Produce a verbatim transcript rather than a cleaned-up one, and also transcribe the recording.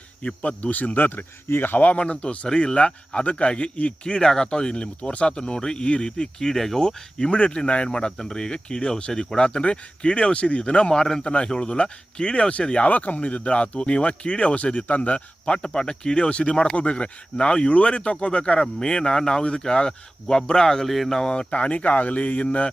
ಇಪ್ಪತ್ತು ದಿವ್ಸಿಂದ ಐತ್ರಿ. ಈಗ ಹವಾಮಾನ ಅಂತೂ ಸರಿ ಇಲ್ಲ, ಅದಕ್ಕಾಗಿ ಈ ಕೀಡೆ ಆಗತ್ತಾವ. ಇಲ್ಲಿ ನಿಮ್ಗೆ ತೋರ್ಸಾತ ನೋಡ್ರಿ, ಈ ರೀತಿ ಕೀಡೆ ಆಗ್ಯಾವು. ಇಮಿಡಿಯೇಟ್ಲಿ ನಾ ಏನು ಮಾಡತ್ತೇನೆ ರೀ, ಈಗ ಕೀಡಿ ಔಷಧಿ ಕೊಡಾತೇನೆ ರೀ. ಕೀಡಿ ಔಷಧಿ ಇದನ್ನ ಮಾಡ್ರಿ ಅಂತ ನಾ ಹೇಳೋದಿಲ್ಲ. ಕೀಡಿ ಔಷಧಿ ಯಾವ ಕಂಪ್ನಿದಿದ್ರ ಆತು, ನೀವು ಕೀಡಿ ಔಷಧಿ ತಂದು ಪಟ್ ಪಟ ಕೀಡಿ ಔಷಧಿ ಮಾಡ್ಕೋಬೇಕ್ರಿ. ನಾವು ಇಳುವರಿ ತಗೋಬೇಕಾರ ಮೇನ ನಾವು ಇದಕ್ಕೆ ಗೊಬ್ಬರ ಆಗಲಿ, ನಾವು ಟಾನಿಕ್ ಆಗಲಿ, ಇನ್ನು.